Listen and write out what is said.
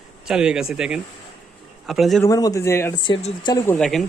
চালু হয়ে গেছে। দেখেন আপনারা যে রুমের মধ্যে যে একটা সেট যদি চালু করে রাখেন।